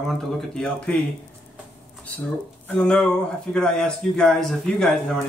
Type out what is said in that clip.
I wanted to look at the LP. So I don't know, I figured I'd ask you guys if you guys know